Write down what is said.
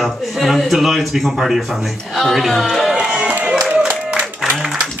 And I'm delighted to become part of your family. I really am.